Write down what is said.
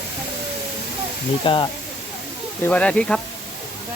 นี่ก็ เป็นวันอาทิตย์ครับ